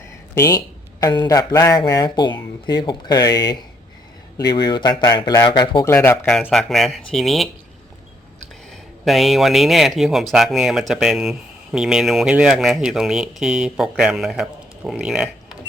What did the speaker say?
นี้อันดับแรกนะ ปุ่มที่ผมเคย รีวิวต่างๆ ไปแล้วกันพวกระดับการซักนะ ทีนี้ ในวันนี้เนี่ยที่ผมซักเนี่ยมันจะเป็นมีเมนูให้เลือกนะ อยู่ตรงนี้ที่โปรแกรมนะครับปุ่มนี้นะ